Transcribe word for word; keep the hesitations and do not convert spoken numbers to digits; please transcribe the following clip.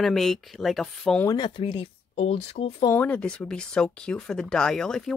To make like a phone, a three D old school phone, this would be so cute for the dial if you